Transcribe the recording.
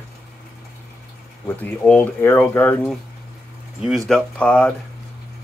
With the old AeroGarden used up pod.